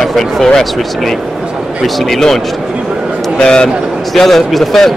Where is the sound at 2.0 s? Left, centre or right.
Centre.